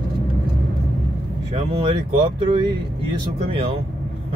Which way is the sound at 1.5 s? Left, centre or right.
Right.